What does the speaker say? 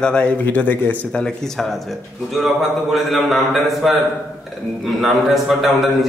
দাদা এই ভিডিও দেখে এসেছে, তাহলে কি ছাড় আছে? পুজোর অফার তো বলে দিলাম, নাম ট্রান্সফারটা আমাদের নিজে।